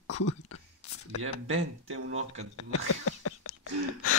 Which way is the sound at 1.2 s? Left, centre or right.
Right.